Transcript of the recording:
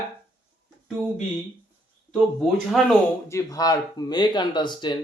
To B, তো বোঝানো যে verb, make understand.